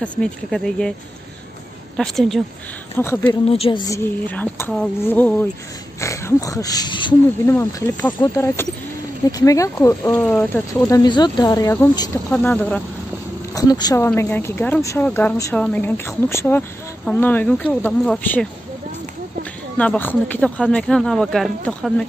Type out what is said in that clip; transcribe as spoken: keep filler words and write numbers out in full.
Косметика кадаге рафтем, ҷон. Ҳамха беруно ҷазир, ҳам қалой, ҳам хушу мебинам, ҳам хеле погода ра ки неки меган ку одамизод дар ягон чи тоқат надора. Хунук шава, меган ки гарм шава, гарм шава, меган ки хунук шава. Ҳамна мегӯм ки одамо вообще на ба хунукӣ тоқат мекунанд, на ба гармӣ тоқат мекунанд.